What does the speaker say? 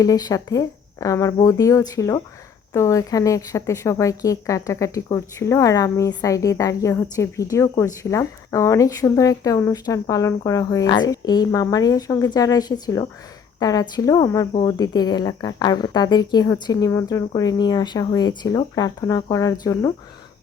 ছেলের সাথে আমার বৌদিও ছিল। তো এখানে একসাথে সবাই কেক কাটাকাটি করছিল আর আমি সাইডে দাঁড়িয়ে হচ্ছে ভিডিও করছিলাম। অনেক সুন্দর একটা অনুষ্ঠান পালন করা হয়েছে। আর এই মামারিয়ার সঙ্গে যারা এসেছিল তারা ছিল আমার বৌদিদের এলাকার, আর তাদেরকে হচ্ছে নিমন্ত্রণ করে নিয়ে আসা হয়েছিল প্রার্থনা করার জন্য।